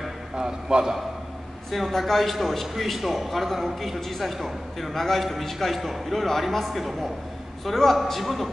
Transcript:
Waza. 背の高い人、低い人、体の大きい人、小さい人、手の長い人、短い人、いろいろありますけども、それは自分の。